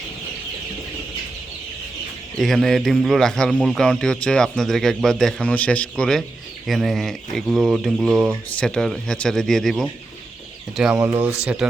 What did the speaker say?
এখানে ডিমগুলো রাখার মূল কারণটি হচ্ছে আপনাদেরকে একবার দেখানো শেষ করে এখানে এগুলো ডিমগুলো সেটার হ্যাচারে দিয়ে দিব। এটা আমার হলো সেটার।